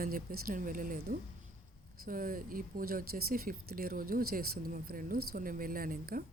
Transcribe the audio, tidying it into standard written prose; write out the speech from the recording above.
అని చెప్పేసి నేను వెళ్ళలేదు. సో ఈ పూజ వచ్చేసి 5th day రోజు చేస్తుంది మా ఫ్రెండ్. సో నేను వెళ్ళాను ఇంకా.